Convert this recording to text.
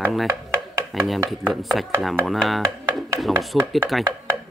Sáng nay anh em thịt lợn sạch làm món lòng sốt tiết canh.